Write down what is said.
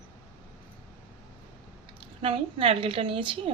এখন আমি নারকেলটা নিয়েছি।